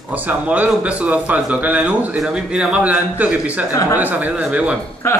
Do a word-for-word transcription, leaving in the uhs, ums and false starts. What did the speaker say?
O sea, morder un pedazo de asfalto acá en Lanús era, era más blandito que pisar, morder esas medialunas de Pehuen.